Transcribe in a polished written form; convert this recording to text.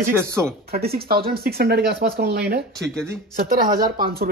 600। 36,600 के आसपास का ऑनलाइन है। ठीक है जी। 17,500।